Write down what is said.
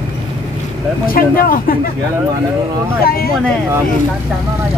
Chân đâu.